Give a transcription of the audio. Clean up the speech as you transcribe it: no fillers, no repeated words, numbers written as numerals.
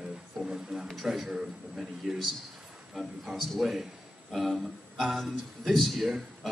former Milano treasurer of many years, who passed away. And this year,